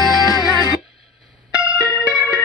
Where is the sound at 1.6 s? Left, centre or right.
Left.